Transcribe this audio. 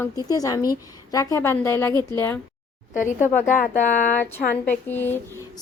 मग तिथेच आम्ही राख्या बांधायला घेतल्या. तर इथं बघा, आता छानपैकी.